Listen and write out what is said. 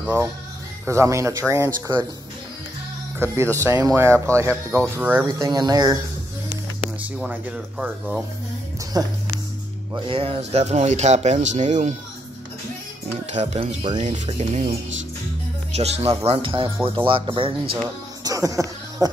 Though, because I mean, a trans could be the same way. I probably have to go through everything in there. I'm gonna see when I get it apart though. But yeah, it's definitely top end's new. Yeah, top end's brand freaking new. Just enough runtime for it to lock the bearings up.